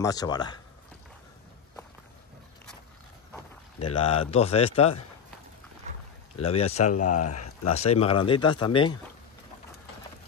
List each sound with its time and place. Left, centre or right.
0.0 s speech: centre
4.0 s speech: centre
6.3 s speech: centre
6.8 s speech: left
7.1 s speech: centre
7.3 s a sound: left
7.7 s speech: centre